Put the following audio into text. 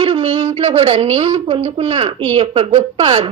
మీ ఇంట్లో కూడా నేను పొందుకున్న ఈ యొక్క గొప్ప